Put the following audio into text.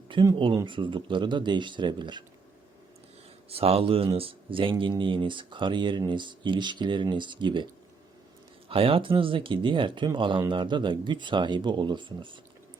Tüm olumsuzlukları da değiştirebilir. Sağlığınız, zenginliğiniz, kariyeriniz, ilişkileriniz gibi. Hayatınızdaki diğer tüm alanlarda da güç sahibi olursunuz.